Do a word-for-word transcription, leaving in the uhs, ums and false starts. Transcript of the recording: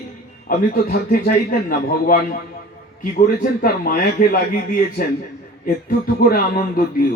আপনি তো থাকতে চাইতেন না। ভগবান কি করেছেন? তার মায়াকে লাগিয়ে দিয়েছেন, একটু একটু করে আনন্দ দিয়ে।